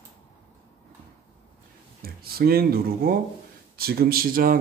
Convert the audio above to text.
네, 승인 누르고 지금 시작.